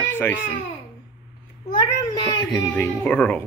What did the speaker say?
Capsaicin. Watermelon. In the world.